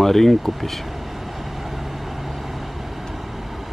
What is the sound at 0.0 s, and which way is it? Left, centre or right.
Vehicle, centre.